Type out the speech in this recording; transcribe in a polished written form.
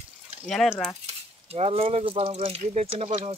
இலறா. வேற லெவலுக்கு பாருங்க ஃப்ரெண்ட்ஸ். வீட்டிலே சின்ன பசங்க.